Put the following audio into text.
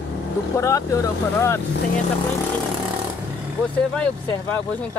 Do próprio Oreochromis tem essa plantinha. Você vai observar, eu vou juntar